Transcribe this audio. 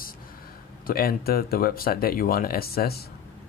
To enter the website that you want to access.